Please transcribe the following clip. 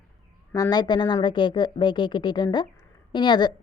നന്നായി തന്നെ നമ്മുടെ കേക്ക് ബേക്കായി കിട്ടിയിട്ടുണ്ട്. ഇനി അത്